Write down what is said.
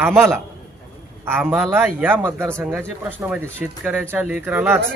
आम्हाला या मतदारसंघाचे प्रश्न माहिती आहेत. शेतकऱ्याच्या लेकरालाच.